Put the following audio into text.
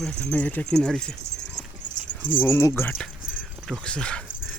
मैयाच्या किनारी से गोमुख घाट टोकसर.